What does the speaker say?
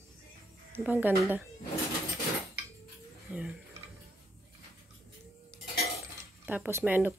Diba ang ganda? Ayan. Tapos may ano.